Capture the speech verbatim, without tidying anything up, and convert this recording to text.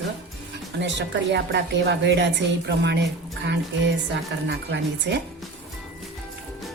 અને શક્કરિયા આપણા કેવા ગળ્યા છે એ પ્રમાણે ખાંડ કે સાકર નાખવાની છે.